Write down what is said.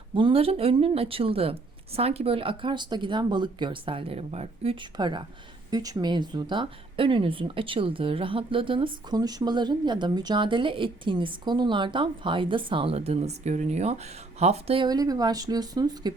Bunların önünün açıldığı, sanki böyle akarsuda giden balık görselleri var. 3 para, 3 mevzuda önünüzün açıldığı, rahatladığınız konuşmaların ya da mücadele ettiğiniz konulardan fayda sağladığınız görünüyor. Haftaya öyle bir başlıyorsunuz ki.